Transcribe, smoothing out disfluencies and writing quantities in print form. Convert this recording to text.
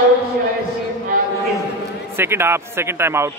Second half, second time out.